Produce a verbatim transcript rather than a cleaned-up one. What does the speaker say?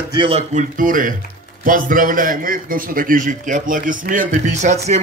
Отдела культуры. Поздравляем их. Ну что, такие жидкие аплодисменты. пятьдесят семь.